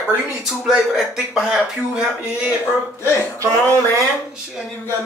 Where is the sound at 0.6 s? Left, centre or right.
Centre.